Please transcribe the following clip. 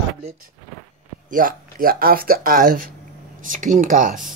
Tablet, you have to have screencast.